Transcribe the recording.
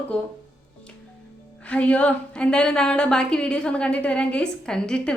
അയ്യോ, എന്തായാലും താങ്കളുടെ ബാക്കി വീഡിയോസ് ഒന്ന് കണ്ടിട്ട് വരാം ഗെയ്സ്, കണ്ടിട്ട്.